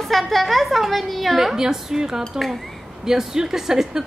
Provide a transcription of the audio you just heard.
Ça intéresse Arménie, hein? Mais bien sûr, attends. Bien sûr que ça les